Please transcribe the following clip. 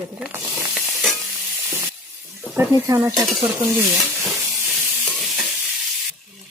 त्याच्यात. चटणी छान अशी आता परतून घेऊया.